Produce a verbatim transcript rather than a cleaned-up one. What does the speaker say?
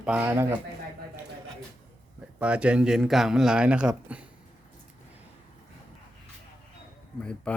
ปลานะครับ ปลาใจเย็นกลางมันหลายนะครับ ใบปลา